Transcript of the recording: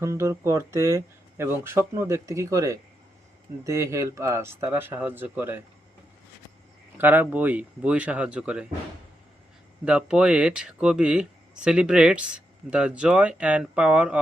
সুন্দর করতে এবং স্বপ্ন দেখতে কি করে? They help us, তারা সাহায্য করে। কারা? বই। বই সাহায্য করে। The poet, কবি, celebrates the joy and power.